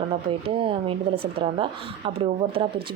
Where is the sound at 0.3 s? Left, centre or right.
Right.